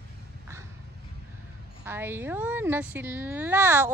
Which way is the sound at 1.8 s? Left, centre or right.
Centre.